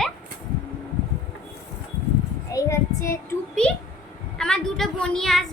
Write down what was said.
এই হচ্ছে টুপি। আমার দুটো বোনই আসবে।